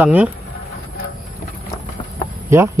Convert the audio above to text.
Ya.